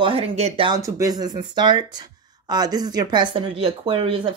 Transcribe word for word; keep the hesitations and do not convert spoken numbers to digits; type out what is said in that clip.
Go ahead and get down to business and start. Uh, this is your past energy, Aquarius.